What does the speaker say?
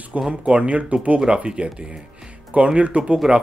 जिसको हम corneal topography कहते हैं। Corneal topography.